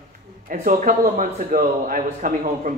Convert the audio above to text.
And so a couple of months ago, I was coming home from